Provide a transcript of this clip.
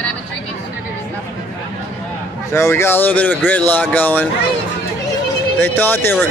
So we got a little bit of a gridlock going. They thought they were